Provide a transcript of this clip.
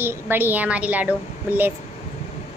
बड़ी है हमारी लाडो बुल्ले से।